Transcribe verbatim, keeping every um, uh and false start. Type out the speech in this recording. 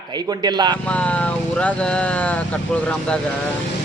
ಕೈಗೊಂಡಿಲ್ಲ. ನಮ್ಮ ಊರಾಗ ಕಟ್ಕೊಳ ಗ್ರಾಮದಾಗ.